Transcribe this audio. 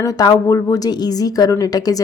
তাও বলবো যে ইজি, কারণ এটাকে।